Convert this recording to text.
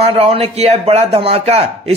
राव ने किया है बड़ा धमाका।